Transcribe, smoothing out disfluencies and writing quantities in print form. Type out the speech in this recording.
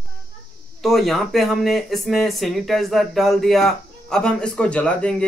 तो यहाँ पे हमने इसमें सैनिटाइजर डाल दिया। अब हम इसको जला देंगे।